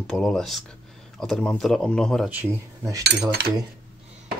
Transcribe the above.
Pololesk. A tady mám teda o mnoho radši než tyhle ty.